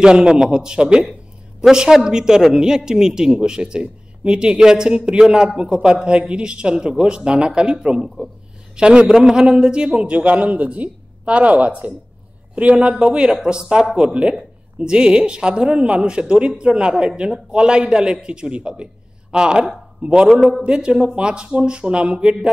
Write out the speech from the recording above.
জন্ম মহোৎসবে প্রসাদ বিতরণ নিয়ে একটি মিটিং বসেছে। মিটিংয়ে আছেন প্রিয়নাথ মুখোপাধ্যায়, গিরিশচন্দ্র ঘোষ, দানাকালী প্রমুখ। স্বামী ব্রহ্মানন্দজি এবং যোগানন্দজি তারাও আছেন। প্রিয়নাথ বাবু এরা প্রস্তাব করলেন যে সাধারণ মানুষের দরিদ্র নারায়ণের জন্য কলাই ডালের খিচুড়ি হবে, আর বড় লোকদের জন্য 5 মণ সোনামুগের ডাল।